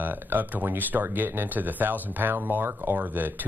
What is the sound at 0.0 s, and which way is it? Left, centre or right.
Speech, right.